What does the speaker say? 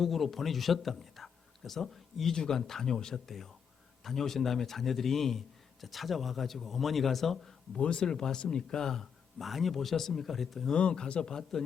국으로 보내주셨답니다. 그래서 2주간 다녀오셨대요. 다녀오신 다음에 자녀들이 찾아와가지고 어머니 가서 무엇을 봤습니까? 많이 보셨습니까? 그랬더니 가서 봤더니.